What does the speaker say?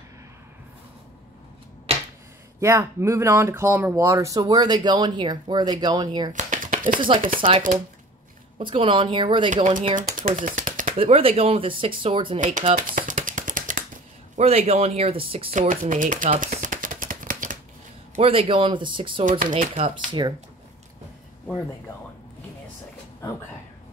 Yeah, moving on to calmer water. So where are they going here? Where are they going here? This is like a cycle. What's going on here? Where are they going here? Towards this. Where are they going with the 6 swords and 8 cups? Where are they going here with the 6 swords and the 8 cups? Where are they going with the 6 swords and 8 cups here? Where are they going? Give me a second. Okay.